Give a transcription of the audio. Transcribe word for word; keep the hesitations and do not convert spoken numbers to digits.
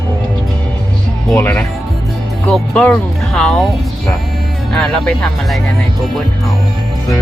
โออะไรนะ Global House นะ อ่า เราไปทำอะไรกันใน Global House? ซื้อ